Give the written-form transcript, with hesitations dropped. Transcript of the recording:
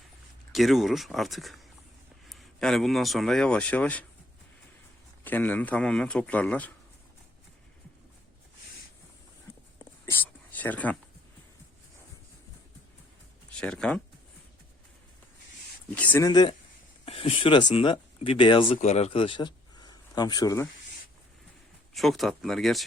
Geri vurur artık. Yani bundan sonra yavaş yavaş kendilerini tamamen toplarlar. Şerkan. Şerkan. İkisinin de şurasında bir beyazlık var arkadaşlar. Tam şurada. Çok tatlılar gerçekten.